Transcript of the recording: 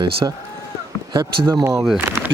Neyse. Hepsi de mavi.